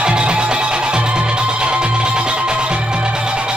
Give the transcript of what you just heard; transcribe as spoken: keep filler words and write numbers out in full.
(no speech)